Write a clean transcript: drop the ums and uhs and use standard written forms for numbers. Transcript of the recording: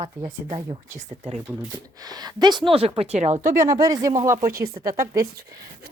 Я сідаю чистити рибу, люди. Десь ножик потеряла, то б я на березі могла почистити, а так десь.